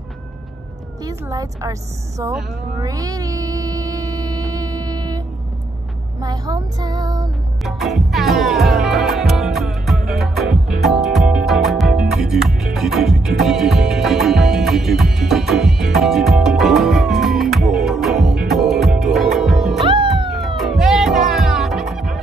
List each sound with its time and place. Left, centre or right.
1.0 s a woman's voice: centre
2.8 s music: centre
6.2 s a woman's voice: centre
7.6 s music: centre
19.8 s cat: centre
20.3 s music: centre